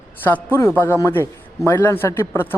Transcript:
सातपूर विभागामध्ये महिलांसाठी प्रथम.